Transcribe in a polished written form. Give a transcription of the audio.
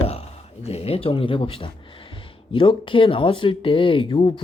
자, 이제 정리를 해봅시다. 이렇게 나왔을 때 요.